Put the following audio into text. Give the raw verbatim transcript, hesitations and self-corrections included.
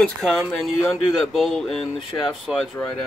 Come and you undo that bolt and the shaft slides right out.